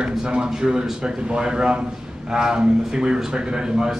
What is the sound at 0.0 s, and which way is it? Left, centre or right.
A man's voice, right.